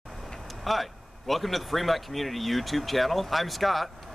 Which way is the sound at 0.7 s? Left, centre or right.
Centre.